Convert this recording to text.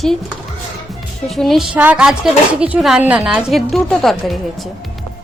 শুশুনির শাক। আজকে বেশি কিছু রান্না না, আজকে দুটো তরকারি হয়েছে।